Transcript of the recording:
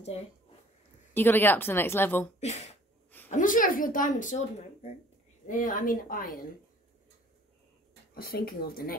You got to get up to the next level. I'm not sure if your diamond sword might break. Yeah, I mean iron. I was thinking of the next.